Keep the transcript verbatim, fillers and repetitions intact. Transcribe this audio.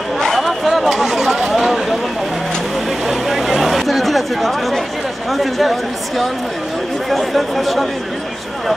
Tamam, sonra bakalım. Riski almayın.